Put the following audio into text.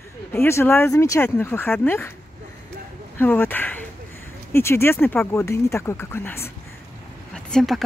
И желаю замечательных выходных. Вот. И чудесной погоды, не такой, как у нас. Вот, всем пока.